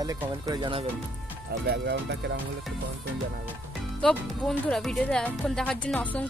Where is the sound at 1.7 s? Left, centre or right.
Right.